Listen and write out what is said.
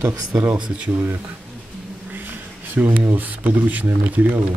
Так старался человек. Все у него с подручные материалы.